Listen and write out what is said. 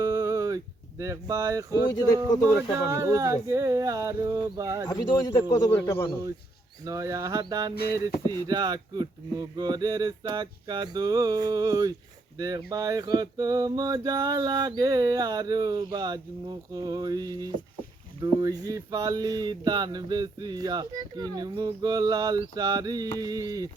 দেখবাই। ওই যে দেখ কত বড় একটা বানর, ওই যে দেখ। লাগে আরো। আবিদ, ওই যে দেখ কত বড় একটা বানর। নয়া দানের সিরা কুটমু গরের চাক্কা দই, দেখবাই কত মজা লাগে আরো বাজমু কই। দুই ফালি দান বেচিয়া কিনমু গোলাল শাড়ি।